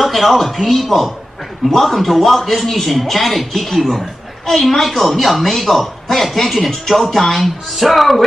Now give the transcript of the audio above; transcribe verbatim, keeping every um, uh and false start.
Look at all the people. And welcome to Walt Disney's Enchanted Tiki Room. Hey, Michael, mi amigo, pay attention, it's Joe time. So.